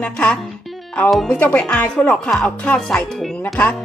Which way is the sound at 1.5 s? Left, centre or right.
Left.